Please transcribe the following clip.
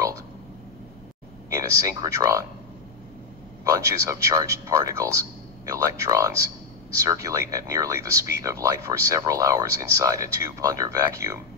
In a synchrotron, bunches of charged particles, electrons, circulate at nearly the speed of light for several hours inside a tube under vacuum.